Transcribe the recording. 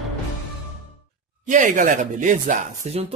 E aí galera, beleza? Sejam